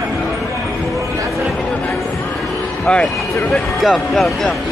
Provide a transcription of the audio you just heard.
All right, go, go, go.